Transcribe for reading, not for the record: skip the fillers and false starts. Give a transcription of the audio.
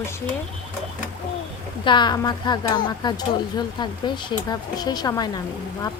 কষিয়ে গা মাখা গা মাখা ঝোল ঝোল থাকবে, সেই সময় নামিয়ে নেব।